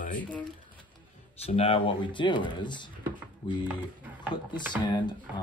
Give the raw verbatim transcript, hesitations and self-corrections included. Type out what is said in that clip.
So now what we do is we put the sand on.